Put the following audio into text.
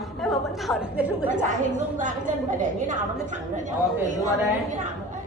Thế mà vẫn thở được đến lúc Nó chả hình dung ra cái chân phải để như nào nó mới thẳng nữa nhá. Ok, dua đây. Như nào nữa.